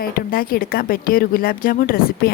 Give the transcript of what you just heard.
ആയിട്ട് ഉണ്ടാക്കിയെടുക്കാൻ പറ്റിയ ഒരു ഗുലാബ് ജാമുൻ റെസിപ്പിയാണ്.